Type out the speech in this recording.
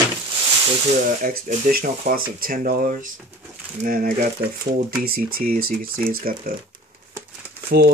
Those are an additional cost of $10. And then I got the full DCT, so you can see it's got the full